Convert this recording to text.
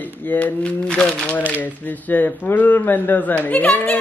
എന്റെ മോനെ ഗൈസ്, വിഷയം ഫുൾ മെന്റോസ് ആണ്.